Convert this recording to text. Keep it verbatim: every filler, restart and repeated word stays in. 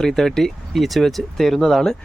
Three thirty each വെച്ച് തരുന്നതാണ്.